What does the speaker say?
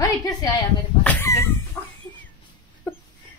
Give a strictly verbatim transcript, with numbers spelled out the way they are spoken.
अरे फिर से आया मेरे पास।